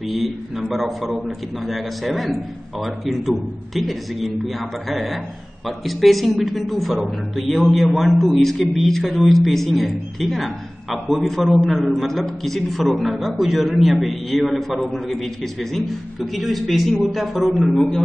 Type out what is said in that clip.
तो ये number of furrow opener कितना हो जाएगा 7 और इंटू, ठीक है, जैसे कि इंटू यहाँ पर है, और spacing between two furrow opener, तो ये हो गया 1 2, इसके बीच का जो स्पेसिंग है, ठीक है ना। आप कोई भी फरो ओपनर, मतलब किसी भी फरो ओपनर का कोई जरूरी नहीं यहाँ पे ये वाले फरो ओपनर के बीच की स्पेसिंग, क्योंकि जो स्पेसिंग होता है फरो ओपनर में वो क्या